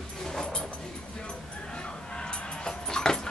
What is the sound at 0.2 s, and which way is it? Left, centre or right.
Dog, centre.